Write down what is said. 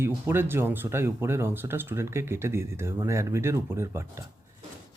উপরের যে অংশটা, এই উপরের অংশটা স্টুডেন্টকে কেটে দিয়ে দিতে হবে, মানে অ্যাডমিটের উপরের পার্টটা।